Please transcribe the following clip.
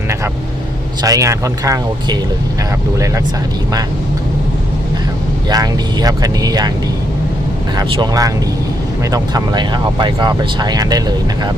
นะครับ ใช้งานค่อนข้างโอเคเลยนะครับ ดูแลรักษาดีมาก นะครับยางดีครับคันนี้ยางดี นะครับ ช่วงล่างดีไม่ต้องทำอะไรครับเอาไปก็เอาไปใช้งานได้เลยนะครับ